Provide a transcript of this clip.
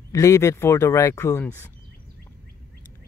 Leave it for the raccoons.